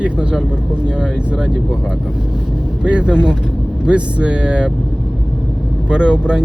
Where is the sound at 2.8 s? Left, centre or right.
Right.